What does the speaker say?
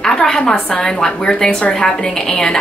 After I had my son, like weird things started happening, and